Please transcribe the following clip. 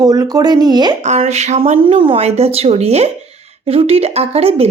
গোল করে নিয়ে আর সামান্য ময়দা ছড়িয়ে রুটির আকারে বেলে।